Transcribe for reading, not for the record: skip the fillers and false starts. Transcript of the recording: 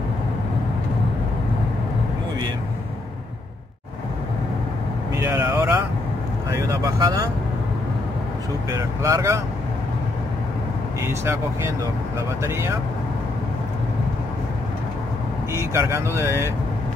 Muy bien. Mirad, ahora hay una bajada súper larga y está cogiendo la batería y cargando de.